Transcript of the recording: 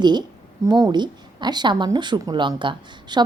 মৌরি আর সামান্য শুকনো লঙ্কা। সব।